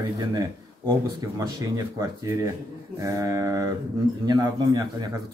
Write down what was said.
Проведены обыски в машине, в квартире. Ни на одном не оказывается.